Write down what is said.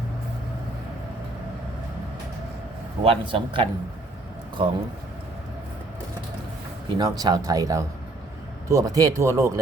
วันสำคัญ ของ พี่น้องชาวไทยเรา ทั่วประเทศทั่วโลกเลย